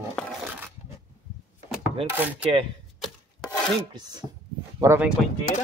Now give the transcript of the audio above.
Tá vendo como que é simples? Agora vem com a inteira.